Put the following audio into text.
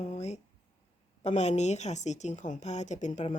อย ประมาณนี้ค่ะ สีจริงของผ้าจะเป็นประมาณ